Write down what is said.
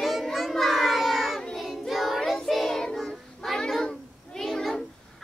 നെഞ്ചോട് ചേർന്നു മണ്ണും വിണ്ണും.